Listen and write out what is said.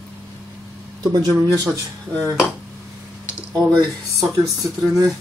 Tu będziemy mieszać olej z sokiem z cytryny.